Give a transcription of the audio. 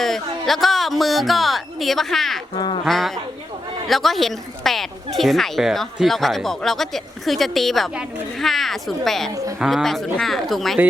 แล้วก็มือก็ตีว่า5 5 แล้วก็เห็น8ที่ไข่เนาะ เราก็จะบอกเราก็จะคือจะตีแบบ508หรือ805ถูกไหม ตี